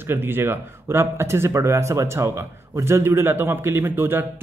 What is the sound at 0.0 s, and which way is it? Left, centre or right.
Speech, right.